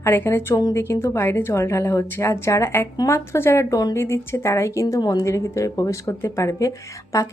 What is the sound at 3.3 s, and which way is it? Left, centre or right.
Speech, left.